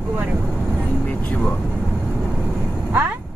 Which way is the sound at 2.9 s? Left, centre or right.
Right.